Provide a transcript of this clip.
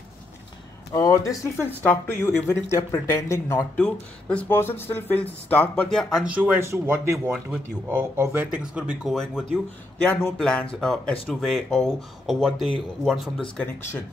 They still feel stuck to you, even if they're pretending not to. This person still feels stuck, but they are unsure as to what they want with you or where things could be going with you. There are no plans as to where or what they want from this connection.